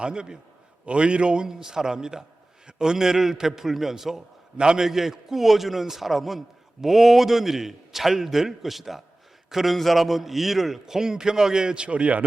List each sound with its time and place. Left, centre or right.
0.0 s a man's voice: right
1.5 s a man's voice: centre
4.5 s a man's voice: right
4.8 s a man's voice: centre; by 11.9 s right
11.9 s speech: right